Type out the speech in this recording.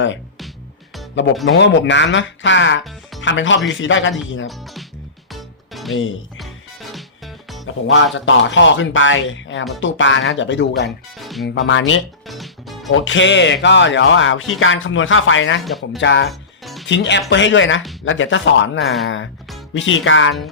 ย ระบบน้ำนะ ถ้าทำเป็นท่อ PVC ได้ก็ดีนะครับ นี่ แล้วผมว่าจะต่อท่อขึ้นไปบนตู้ปลานะ เดี๋ยวไปดูกันประมาณนี้ โอเค ก็เดี๋ยววิธีการคำนวณค่าไฟนะ เดี๋ยวผมจะ ทิ้งแอปไว้ให้ด้วยนะ แล้วเดี๋ยวจะสอน วิธีการ